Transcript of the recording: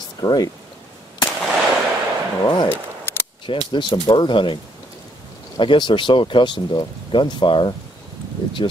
Great. All right. Chance to do some bird hunting. I guess they're so accustomed to gunfire, it just